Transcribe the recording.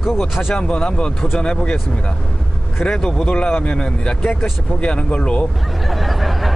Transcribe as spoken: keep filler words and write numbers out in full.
끄고 다시 한번 한번 도전해 보겠습니다. 그래도 못 올라가면은 이제 깨끗이 포기하는 걸로.